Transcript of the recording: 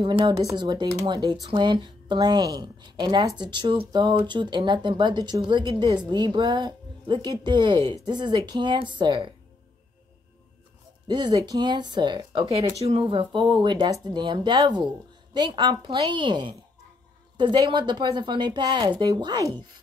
Even know this is what they want. They twin flame. And that's the truth, the whole truth, and nothing but the truth. Look at this, Libra. Look at this. This is a Cancer. This is a Cancer, okay, that you moving forward with. That's the damn devil. Think I'm playing. Because they want the person from their past, their wife.